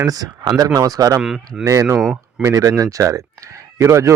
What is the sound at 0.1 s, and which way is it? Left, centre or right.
Speech, right.